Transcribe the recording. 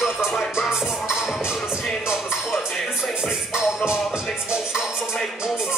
I write rhymes for my mama, peel the skin off the spuds. This ain't baseball, no, the licks won't slump, so make room.